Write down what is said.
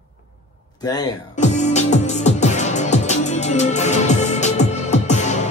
Damn.